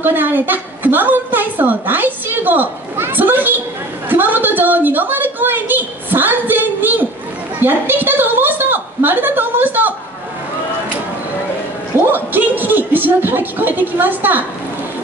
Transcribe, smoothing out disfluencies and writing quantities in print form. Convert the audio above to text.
行われたくまモン体操大集合。その日、熊本城二の丸公園に3000人やってきたと思う人、丸だと思う人。お、元気に後ろから聞こえてきました。